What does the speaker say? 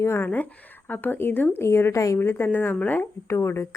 ആണ്. അപ്പോൾ ഇതും ഈ ഒരു ടൈമിൽ തന്നെ നമ്മൾ ഇട്ട് കൊടുക്കുക.